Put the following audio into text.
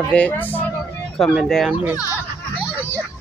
Vets coming down here.